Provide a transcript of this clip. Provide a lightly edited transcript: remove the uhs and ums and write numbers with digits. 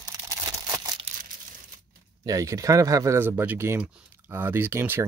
Yeah, you could kind of have it as a budget game. These games here